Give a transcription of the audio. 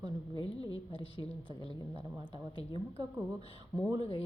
వెళ్ళి పరిశీలించగలిగిందనమాట. ఒక ఎముకకు మూలుగ.